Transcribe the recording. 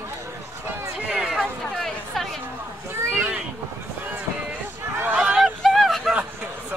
2, okay, wait, start again. 3, 2, 1, go!